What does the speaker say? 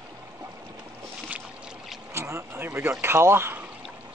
I think we got colour.